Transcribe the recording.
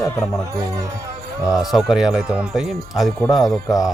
అక్కడ మనకు సౌకర్యాలు అయితే ఉంటాయి. అది కూడా అదొక.